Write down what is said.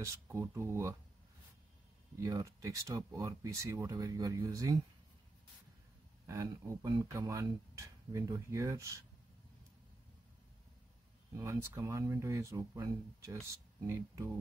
Just go to your desktop or PC, whatever you are using, and open command window here. Once command window is open, just need to